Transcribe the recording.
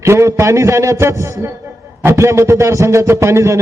केवळ पाणी जाण्याचंच, आपल्या मतदारसंघाचं पाणी जाण्या.